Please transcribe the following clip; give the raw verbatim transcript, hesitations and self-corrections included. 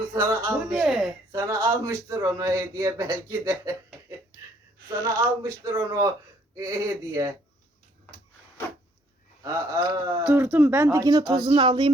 Sana almış, Ne? Sana almıştır onu hediye belki de. Sana almıştır onu e, hediye. Aa. Durdum ben de yine Aç, aç. tozunu alayım.